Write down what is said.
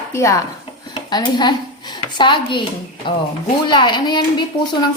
Tiya. Ano yan? Saging. Oh, gulay. Ano yan, Bi? Puso ng